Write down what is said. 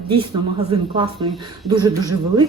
Дійсно, магазин класний, дуже-дуже великий.